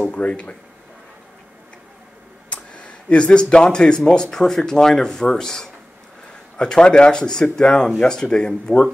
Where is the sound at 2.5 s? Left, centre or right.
Left.